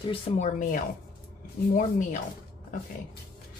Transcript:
Through some more mail. More mail. Okay.